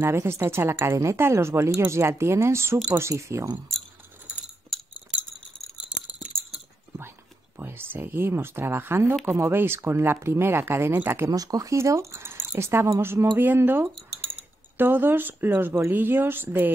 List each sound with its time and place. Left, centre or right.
0.0 s speech: right
4.3 s glass: centre
4.7 s clink: centre
5.9 s rattle: centre
7.5 s speech: right
11.2 s speech: right